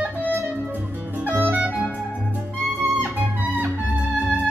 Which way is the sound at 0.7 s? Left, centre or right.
Right.